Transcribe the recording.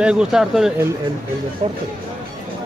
Les gusta harto el deporte.